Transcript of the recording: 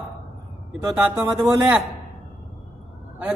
इतो तातो मत बोले। अरे।